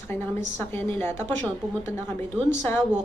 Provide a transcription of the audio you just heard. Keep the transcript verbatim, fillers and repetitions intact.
Sakay na kami sa sasakyan nila. Tapos yun, pumunta na kami dun sa.